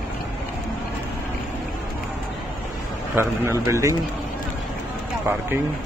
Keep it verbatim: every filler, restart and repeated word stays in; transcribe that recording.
Terminal building, parking.